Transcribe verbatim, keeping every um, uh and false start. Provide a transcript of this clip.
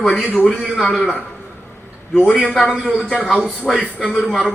വലിയ ജോലി ചെയ്യുന്ന ആളുകളാണ്. ജോലി എന്താണെന്ന് ചോദിച്ചാൽ ഹൗസ് വൈഫ് എന്നൊരു മറുപടി.